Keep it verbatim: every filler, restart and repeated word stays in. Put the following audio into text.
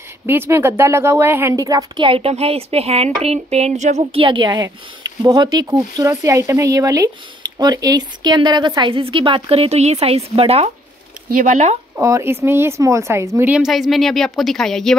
बीच में गद्दा लगा हुआ है, हैंडीक्राफ्ट की आइटम है, इस पे hand print paint जो है वो किया गया है। बहुत ही खूबसूरत सी आइटम है ये वाली। और इसके अंदर अगर साइजेस की बात करें तो ये साइज बड़ा ये वाला, और इसमें ये small size, medium size मैंने अभी आपको दिखाया ये।